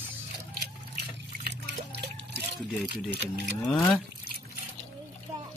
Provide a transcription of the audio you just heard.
Itu dia ikannya.